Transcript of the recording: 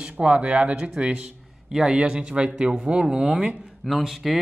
Quadrada de 3. E aí a gente vai ter o volume, não esqueça.